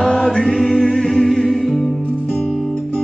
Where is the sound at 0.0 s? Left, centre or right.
Centre.